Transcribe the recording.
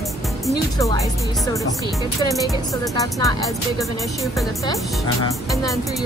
Neutralize these, so to speak. It's going to make it so that that's not as big of an issue for the fish. And then through your